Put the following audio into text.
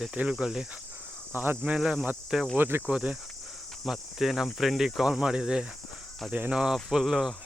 ತೆಲುಗಲ್ಲಿ. ಆದಮೇಲೆ ಮತ್ತೆ ಓದ್ಲಿಕ್ಕೆ ಹೋದೆ. ಮತ್ತು ನಮ್ಮ ಫ್ರೆಂಡಿಗೆ ಕಾಲ್ ಮಾಡಿದೆ. ಅದೇನೋ ಫುಲ್ಲು.